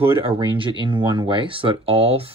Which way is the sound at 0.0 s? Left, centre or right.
Centre.